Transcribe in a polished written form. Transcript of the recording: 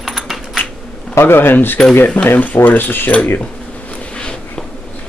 I'll go ahead and just go get my M4 just to show you.